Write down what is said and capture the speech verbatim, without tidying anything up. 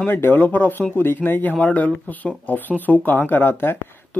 हमें developer option को देखना है कि हमारा developer option show कहाँ कराता है। तो।